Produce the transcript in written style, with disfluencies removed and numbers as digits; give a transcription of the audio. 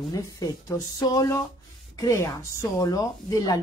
Un effetto solo, crea solo della